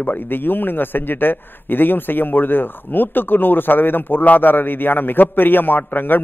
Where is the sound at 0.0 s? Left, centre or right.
Left.